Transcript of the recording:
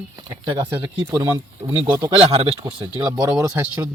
একটা গাছে কি পরিমাণ উনি গতকালে হারভেস্ট করছে, যেগুলো বড় বড় সাইজ ছিল।